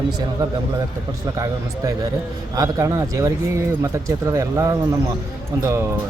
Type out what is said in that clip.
ಏನದ ಬೆಂಬಲ ವ್ಯಕ್ತಪಡಿಸ್ಲಿಕ್ಕೆ ಆಗಮಿಸ್ತಾ ಇದ್ದಾರೆ. ಆದ ಕಾರಣ ಜೇವರ್ಗಿ ಮತಕ್ಷೇತ್ರದ ಎಲ್ಲ ನಮ್ಮ ಒಂದು.